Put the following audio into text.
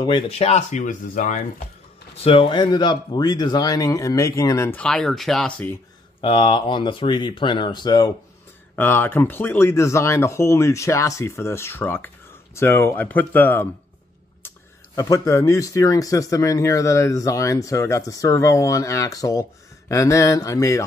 The way the chassis was designed. So I ended up redesigning and making an entire chassis on the 3D printer. So I completely designed a whole new chassis for this truck. So I put the new steering system in here that I designed. So I got the servo on axle, and then I made a